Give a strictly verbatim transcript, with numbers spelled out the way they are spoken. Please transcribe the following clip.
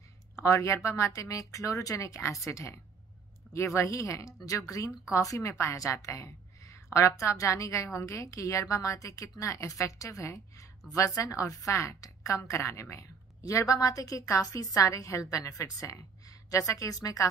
और यर्बा माते में क्लोरोजेनिक एसिड है। ये वही है जो ग्रीन कॉफ़ी में पाया जाता है। और अब तो आप जान ही गए होंगे कि यर्बा माते कितना इफेक्टिव है वजन और फैट कम कराने में। यर्बा माते के काफ़ी सारे हेल्थ बेनिफिट्स हैं, जैसा कि इसमें काफ़ी।